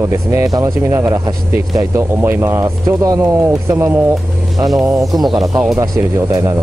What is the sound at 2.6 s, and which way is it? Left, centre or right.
Speech, right.